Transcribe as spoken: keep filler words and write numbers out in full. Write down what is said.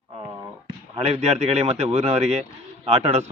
ಹಳೆ ವಿದ್ಯಾರ್ಥಿಗಳಿಗೆ ಮತ್ತು ಊರಿನವರಿಗೆ ಆಟಾಡೋ.